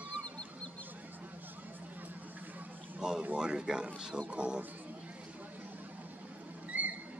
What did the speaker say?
All the water's gotten so cold.